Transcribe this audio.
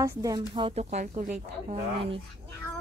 Ask them how to calculate how many.